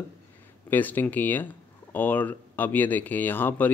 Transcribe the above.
Pasting की है। और अब ये देखें यहाँ पर।